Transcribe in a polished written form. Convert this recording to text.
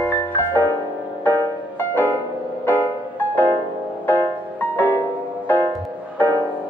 (no speech)